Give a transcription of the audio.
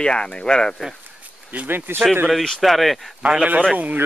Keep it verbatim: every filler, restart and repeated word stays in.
Guardate. Il ventisette sembra di stare nella, ah, nella giungla.